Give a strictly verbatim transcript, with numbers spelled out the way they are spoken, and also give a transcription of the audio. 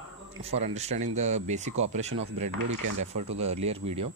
For understanding the basic operation of breadboard, you can refer to the earlier video.